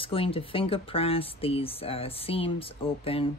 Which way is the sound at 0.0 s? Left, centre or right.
Centre.